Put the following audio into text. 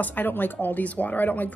I don't like Aldi's water. I don't like